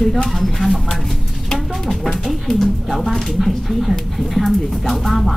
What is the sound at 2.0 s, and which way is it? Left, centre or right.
Speech, centre.